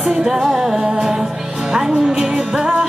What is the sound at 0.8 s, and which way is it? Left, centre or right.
Music, centre.